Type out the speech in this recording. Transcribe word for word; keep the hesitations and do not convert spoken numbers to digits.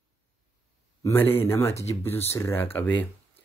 Malee nama ati jibbitu sirraa qabee.